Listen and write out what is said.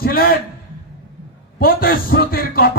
ছিলেন প্রতিশ্রুতির কথা।